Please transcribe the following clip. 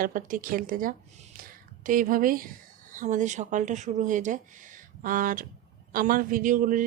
তারপর তুই খেলতে যা। তো এইভাবেই আমাদের সকালটা শুরু হয়ে যায়। আর আমার ভিডিওগুলো।